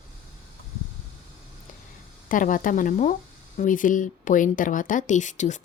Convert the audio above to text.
తర్వాత మనము విజిల్ పోయిన తర్వాత తీసి చూస్తే.